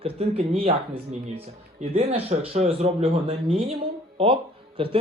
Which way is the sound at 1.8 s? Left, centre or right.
Centre.